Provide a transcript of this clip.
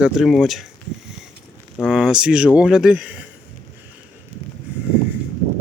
Отримувати свіжі огляди.